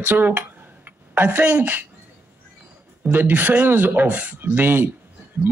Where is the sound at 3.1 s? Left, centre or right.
Right.